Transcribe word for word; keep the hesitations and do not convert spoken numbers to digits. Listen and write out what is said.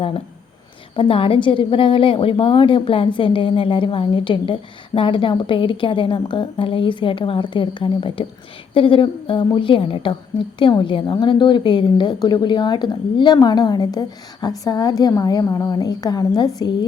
അപ്പം നാടൻ ചെറുപറകളെ ഒരുപാട് പ്ലാന്റ്സ് എന്റെ കയ്യിൽ നിന്ന് എല്ലാവരും വാങ്ങിയിട്ടുണ്ട്. നാടനാകുമ്പോൾ പേടിക്കാതെ നമുക്ക് നല്ല ഈസി ആയിട്ട് വളർത്തിയെടുക്കാനും പറ്റും. ഇതൊരു തരം മുല്ലയാണ് കേട്ടോ, നിത്യമുല്ലയെന്നോ അങ്ങനെ എന്തോ ഒരു പേരുണ്ട്. കുലുകുലുയായിട്ട് നല്ല മണമാണിത്, അസാധ്യമായ മണമാണ് ഈ കാണുന്ന. സീ.